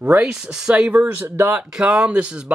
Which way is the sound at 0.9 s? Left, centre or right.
Right.